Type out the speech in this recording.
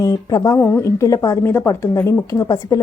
ప్రభావం ఇంటిళ్ళ పాది మీద పడుతుందని, ముఖ్యంగా పసిపిల్లల.